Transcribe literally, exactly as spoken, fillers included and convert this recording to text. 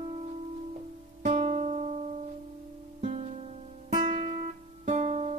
(no speech)